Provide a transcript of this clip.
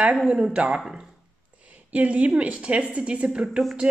Beschreibungen und Daten. Ihr Lieben, ich teste diese Produkte.